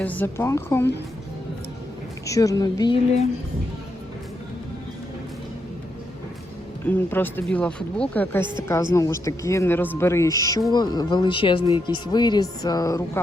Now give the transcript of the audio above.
З запахом, чорно-білі. Просто біла футболка якась така, знову ж таки, не розбери що, величезний якийсь виріз, рука.